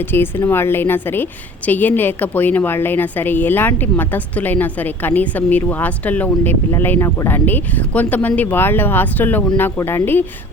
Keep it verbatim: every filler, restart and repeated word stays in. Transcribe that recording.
చేసిన వాళ్ళైనా సరే, చెయ్యలేకపోయిన వాళ్ళైనా సరే, ఎలాంటి మతస్థులైనా సరే, కనీసం మీరు హాస్టల్లో ఉండే పిల్లలైనా కూడా అండి, కొంతమంది వాళ్ళ హాస్టల్లో ఉన్నా కూడా అండి.